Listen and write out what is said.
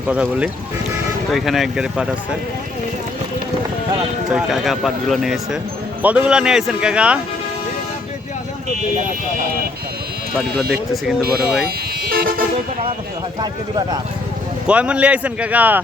কথা বলি। তো এখানে এক গাড়ি পাট আছে। তো এই কাকা পাটগুলো নিয়ে এসে, কতগুলো নিয়ে এসেছেন কাকা? পাটগুলো দেখতেছে কিন্তু বড় ভাই। কয় মন নিয়ে আইছেন কাকা?